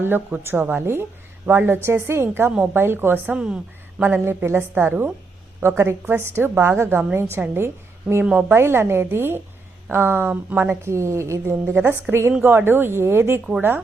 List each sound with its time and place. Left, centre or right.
0.0 s a woman's voice: right
0.8 s a woman's voice: right
3.2 s speech: centre
4.0 s a woman's voice: right
8.2 s a woman's voice: centre
8.4 s a woman's voice: right
10.8 s a woman's voice: right